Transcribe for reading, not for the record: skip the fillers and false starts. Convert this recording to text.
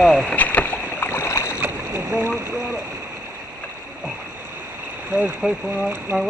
If they won't be able to, those people no.